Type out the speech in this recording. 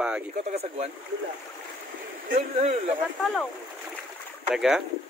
Paagi. Ikaw taga Sagwan? Taga Talong. Taga?